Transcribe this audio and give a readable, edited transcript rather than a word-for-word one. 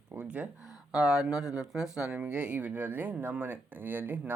ಪೂಜೆ. ನೋಡಿದ್ರೆ ಫ್ರೆಂಡ್ಸ್, ನಾನು ನಿಮಗೆ ಈ ವಿಡಿಯೋದಲ್ಲಿ ನಮ್ಮ ಮನೆಯಲ್ಲಿ.